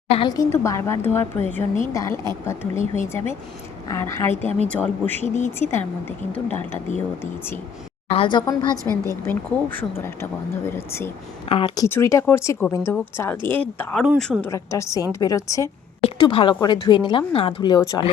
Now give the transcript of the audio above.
ডাল কিন্তু বারবার ধোয়ার প্রয়োজন নেই, ডাল একবার ধুলেই হয়ে যাবে। আর হাঁড়িতে আমি জল বসিয়ে দিয়েছি, তার মধ্যে কিন্তু ডালটা দিয়েও দিয়েছি। ডাল যখন ভাজবেন দেখবেন খুব সুন্দর একটা গন্ধ বেরোচ্ছে। আর খিচুড়িটা করছি গোবিন্দভোগ চাল দিয়ে, দারুণ সুন্দর একটা সেন্ট বেরোচ্ছে। একটু ভালো করে ধুয়ে নিলাম, না ধুলেও চলে।